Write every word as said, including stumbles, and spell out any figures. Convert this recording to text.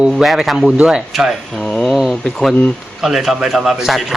แวะไปทำบุญด้วย ใช่ โอ้เป็นคน ก็เลยทำไปทำมาเป็น ศรัท ศิษย์